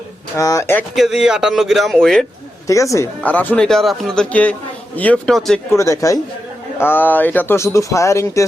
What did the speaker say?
1 KG 58 গ্রাম wait, ঠিক আছে। আর আসুন এটার আপনাদেরকে ইউএফটাও চেক করে দেখাই। এটা তো শুধু ফায়ারিং টেস্ট।